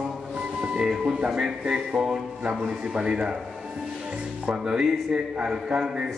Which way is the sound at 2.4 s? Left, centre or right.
Right.